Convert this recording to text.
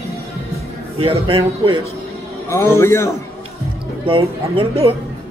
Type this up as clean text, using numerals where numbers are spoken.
We had a fan request. Oh, yeah. So I'm going to do it.